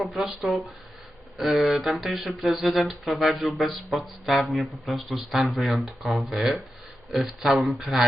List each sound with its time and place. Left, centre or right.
0.0 s speech: centre
1.4 s speech: centre